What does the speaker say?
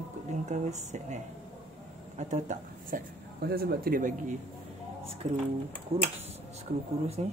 Dengan cover set ni. Atau tak? Set. Aku rasa sebab tu dia bagi skru kurus. Skru kurus ni.